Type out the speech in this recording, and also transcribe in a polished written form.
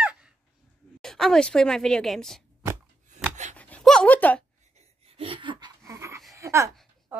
I'm going to play my video games. What? What the?